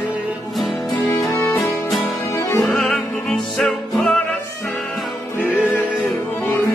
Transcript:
Quando no seu coração eu morrer.